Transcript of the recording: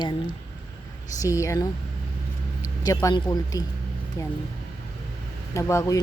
Yan. Si ano, Japan Culti. Yan. Nabago yung